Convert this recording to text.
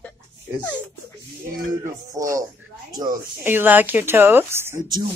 It's beautiful toast. You like your toast? I do.